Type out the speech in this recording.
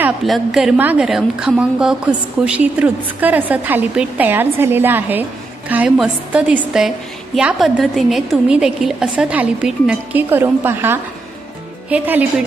आपलं गरमागरम खमंग खुसखुशीत रुचकर असं थालीपीठ तयार झालेलं आहे. काय मस्त दिसतंय. या पद्धतीने तुम्ही देखील असं थालीपीठ नक्की करून पहा. हे थालीपीठ.